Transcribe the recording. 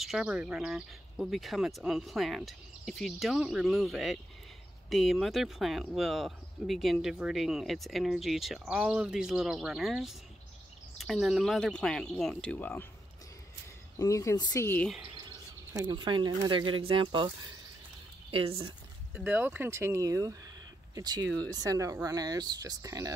Strawberry runner will become its own plant. If you don't remove it, the mother plant will begin diverting its energy to all of these little runners, and then the mother plant won't do well. And you can see, if I can find another good example, is they'll continue to send out runners just kind of.